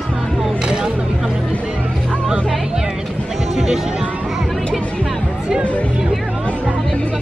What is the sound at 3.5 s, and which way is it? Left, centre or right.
Music, centre.